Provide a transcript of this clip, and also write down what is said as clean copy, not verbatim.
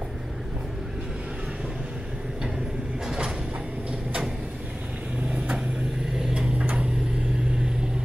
(no speech)